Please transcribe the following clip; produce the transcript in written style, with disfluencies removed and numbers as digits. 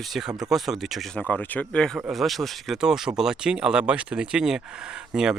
Всіх абрикосок дичок, чесно кажучи. Я їх залишили тільки для того, щоб була тінь, але бачите, ні тіні, ні.